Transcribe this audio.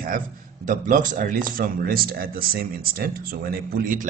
Have the blocks are released from rest at the same instant. So when I pull it